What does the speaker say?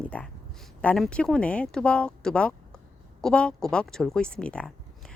나는 피곤해 뚜벅뚜벅 꾸벅꾸벅 졸고 있습니다.